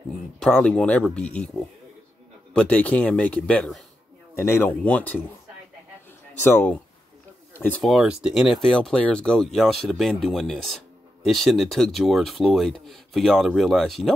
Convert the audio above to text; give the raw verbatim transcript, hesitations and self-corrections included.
Probably won't ever be equal. But they can make it better. And they don't want to. So, as far as the N F L players go, y'all should have been doing this. It shouldn't have took George Floyd for y'all to realize, you know